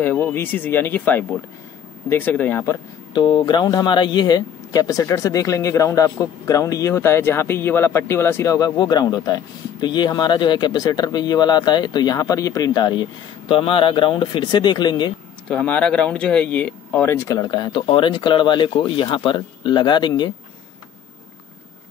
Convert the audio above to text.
है वो VCC यानी कि 5 वोल्ट देख सकते हो यहाँ पर। तो ग्राउंड हमारा ये है, कैपेसिटर से देख लेंगे ग्राउंड। आपको ग्राउंड ये होता है जहाँ पे ये वाला पट्टी वाला सिरा होगा वो ग्राउंड होता है। तो ये हमारा जो है कैपेसिटर पे ये वाला आता है, तो यहाँ पर ये प्रिंट आ रही है। तो हमारा ग्राउंड फिर से देख लेंगे, तो हमारा ग्राउंड जो है ये ऑरेंज कलर का है, तो ऑरेंज कलर वाले को यहाँ पर लगा देंगे।